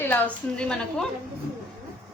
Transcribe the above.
ఇలా వస్తుంది మనకు.